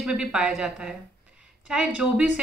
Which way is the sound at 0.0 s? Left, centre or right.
Centre.